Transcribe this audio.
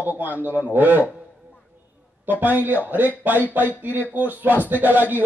अबको आन्दोलन हो। तपाईले हरेक पाइ पाइ तिरेको स्वास्थ्यका लागि।